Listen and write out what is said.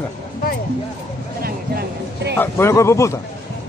Vaya. Ah, bueno, con pupusa.